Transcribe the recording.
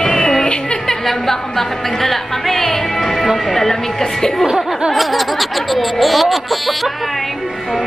Alam ba kung bakit naggala kami? Bakit? Lalamig kasi. Oo. Time.